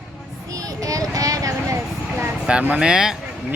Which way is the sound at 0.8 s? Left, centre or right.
Right.